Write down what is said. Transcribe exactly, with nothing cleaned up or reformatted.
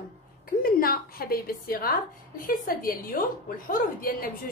كملنا حبايبي الصغار الحصة ديال اليوم والحروف ديالنا بجوج.